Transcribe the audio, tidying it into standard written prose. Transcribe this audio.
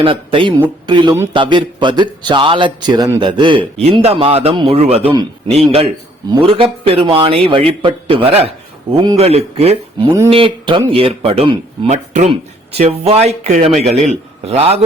பயணத்தை முற்றிலும் தவிர்ப்பது சாலச் சிறந்தது. இந்த மாதம் முழுவதும் நீங்கள் முருகப்பெருமானை வழிபட்டு வர உங்களுக்கு முன்னேற்றம் ஏற்படும். மற்றும் செவ்வாய்க்கிழமைகளில் ராகு.